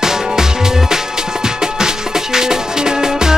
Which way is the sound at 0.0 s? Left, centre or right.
Centre.